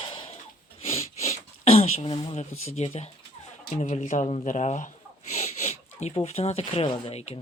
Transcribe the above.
Щоб вони могли тут сидіти і не вилітали на дерева. І повтинати крила деякі.